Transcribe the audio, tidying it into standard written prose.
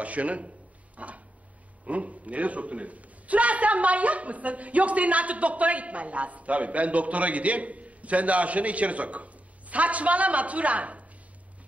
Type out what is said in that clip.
Aşını? Hı? Nereye soktun elini? Turan sen manyak mısın? Yok senin artık doktora gitmen lazım. Tabii ben doktora gideyim, sen de aşını içeri sok. Saçmalama Turan.